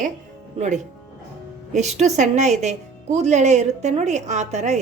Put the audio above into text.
ನೋಡಿ ಎಷ್ಟು ಸಣ್ಣ ಇದೆ, ಕೂದಲೆಳೆ ಇರುತ್ತೆ ನೋಡಿ, ಆ ಥರ.